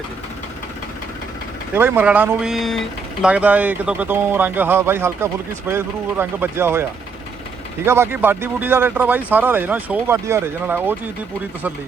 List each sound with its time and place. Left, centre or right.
1.7 s speech: centre
7.9 s speech: centre